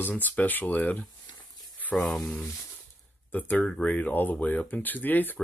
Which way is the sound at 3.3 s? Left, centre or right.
Left.